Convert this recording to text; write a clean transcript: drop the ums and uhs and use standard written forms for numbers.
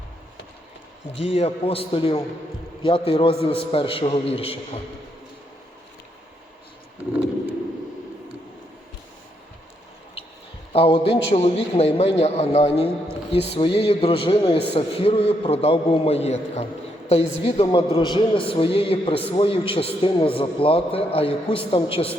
Дії апостолів, 5 розділ з першого віршика. А один чоловік на імення Ананій із своєю дружиною Сафірою продав був маєтка, та із відома дружини своєї присвоїв частину заплати, а якусь там частину.